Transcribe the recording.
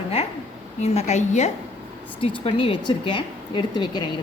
இந்த கையை ஸ்டிச் பண்ணி வச்சுருக்கேன், எடுத்து வைக்கிறேன்.